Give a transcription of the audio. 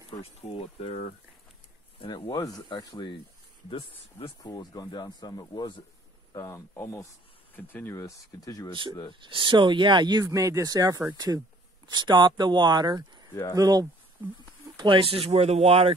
First pool up there, and it was actually, this pool has gone down some. It was almost contiguous. So yeah, you've made this effort to stop the water. Yeah. Little places where the water